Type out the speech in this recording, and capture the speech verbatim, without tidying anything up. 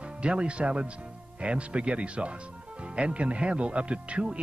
deli salads, and spaghetti sauce, and can handle up to two